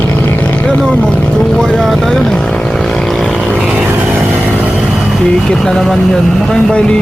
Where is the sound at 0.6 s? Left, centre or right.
Centre.